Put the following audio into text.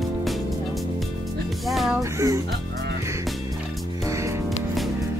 Down.